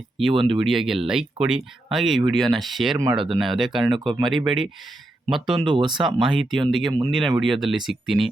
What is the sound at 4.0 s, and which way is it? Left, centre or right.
Speech, centre.